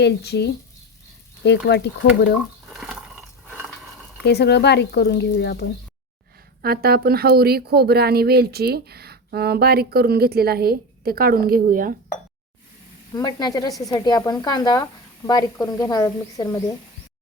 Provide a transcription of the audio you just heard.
वेलची, एक वाटी खोबरं, हे सगळं बारीक करून घेऊया आपण. आता आपण हवरी, खोबरं आणि वेलची बारीक करून घेतलेलं आहे, ते काढून घेऊया. मटणाच्या रस्स्यासाठी आपण कांदा बारीक करून घेणार आहोत मिक्सरमध्ये.